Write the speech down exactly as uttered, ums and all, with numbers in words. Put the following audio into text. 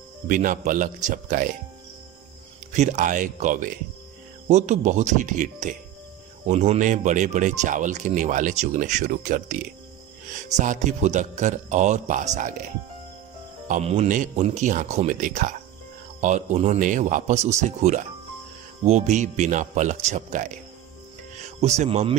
बिना पलक झपकाए। फिर आए कौवे, वो तो बहुत ही ढीठ थे। उन्होंने बड़े बड़े चावल के निवाले चुगने शुरू कर दिए। साथ ही फुदक कर और पास आ गए। अम्मू ने उनकी आंखों में देखा और उन्होंने वापस उसे घूरा, वो भी बिना पलक झपकाए। उसे मम्मी।